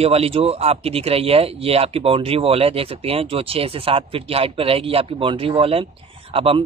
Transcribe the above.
ये वाली जो आपकी दिख रही है ये आपकी बाउंड्री वॉल है, देख सकते हैं, जो 6 से 7 फीट की हाइट पर रहेगी, ये आपकी बाउंड्री वॉल है। अब हम